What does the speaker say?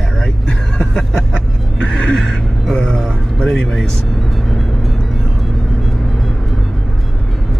Right? But anyways.